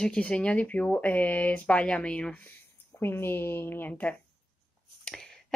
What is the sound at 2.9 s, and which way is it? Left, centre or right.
Speech, left.